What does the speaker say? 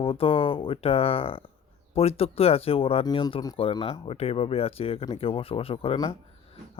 তো ওইটা পরিত্যক্ত আছে, ওরা নিয়ন্ত্রণ করে না, ওইটা এভাবে আছে, এখানে কেউ বসবাসও করে না।